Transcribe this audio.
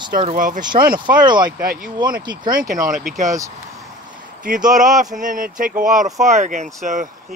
Started well. If it's trying to fire like that, you want to keep cranking on it, because if you let off and then it'd take a while to fire again. So